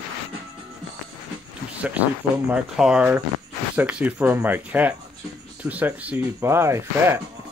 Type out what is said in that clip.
Too sexy for my car, too sexy for my cat, too sexy by fat.